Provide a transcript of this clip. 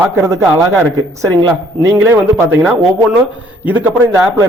பார்க்கறதுக்கு அழகா இருக்கு. சரிங்களா? நீங்களே வந்து பார்த்தீங்கன்னா ஒவ்வொன்றும் இதுக்கப்புறம் இந்த ஆப்பில்.